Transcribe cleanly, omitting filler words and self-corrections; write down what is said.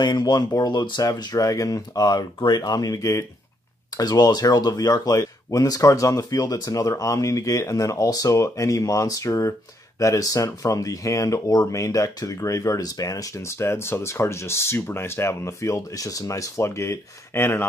Playing one Borreload Savage Dragon, great Omni Negate, as well as Herald of the Arclight. When this card's on the field, it's another Omni Negate, and then also any monster that is sent from the hand or main deck to the graveyard is banished instead. So this card is just super nice to have on the field. It's just a nice floodgate and an